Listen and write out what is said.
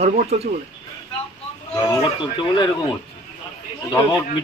ধর্মঘট চলছে বলে। ধর্মঘট চলছে বলে এরকম হচ্ছে। ধর্মঘট।